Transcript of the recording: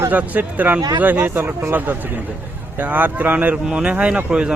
যাচ্ছে, ত্রাণ বোঝাই হয়ে ট্রলার যাচ্ছে, কিন্তু আর ত্রাণের মনে হয় না প্রয়োজন।